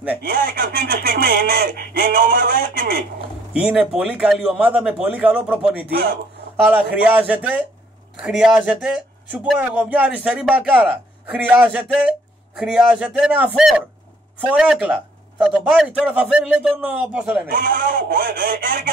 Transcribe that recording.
Ναι. Η ΑΕΚ αυτή τη στιγμή είναι ομάδα έτοιμη. Είναι πολύ καλή ομάδα με πολύ καλό προπονητή. Μπράβο. Αλλά χρειάζεται, σου πω εγώ, μια αριστερή μπακάρα. Χρειάζεται ένα φορ. Φοράκλα. Θα τον πάρει τώρα, θα φέρει, λέει τον, πώς το λένε. Τον Αραούχο. Έρχεται.